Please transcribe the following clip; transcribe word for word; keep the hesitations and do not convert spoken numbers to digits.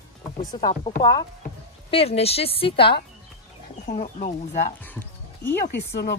Con questo tappo qua, per necessità, uno lo usa. Io che sono